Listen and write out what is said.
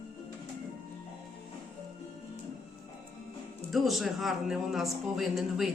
Дуже гарний у нас повинен вийти.